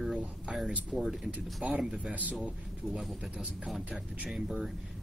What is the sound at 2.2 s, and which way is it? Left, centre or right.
Speech, right.